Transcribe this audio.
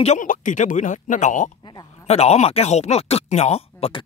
Giống bất kỳ trái bưởi nào hết, nó đỏ. Nó đỏ mà cái hột nó là cực nhỏ và cực.